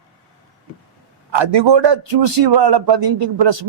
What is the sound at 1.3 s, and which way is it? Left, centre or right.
A man's voice, right.